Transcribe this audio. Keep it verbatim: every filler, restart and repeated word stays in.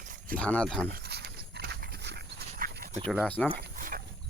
ধান আর ধান। তো চলে আসলাম।